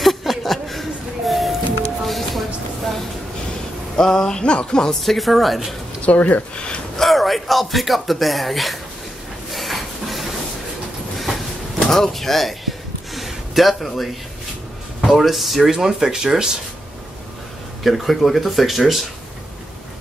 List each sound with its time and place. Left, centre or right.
0.0 s a sound: centre
3.9 s speech: centre
5.0 s speech: centre
6.0 s speech: left
6.5 s speech: left
7.0 s speech: centre
9.5 s a sound: centre
11.9 s speech: centre
13.1 s a sound: centre
15.0 s speech: centre
17.8 s speech: centre